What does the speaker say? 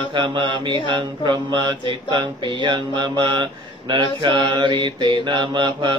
khamāmihaṃ. Brahmā cittaṃ piyaṃ mama. Na jārīti nāma.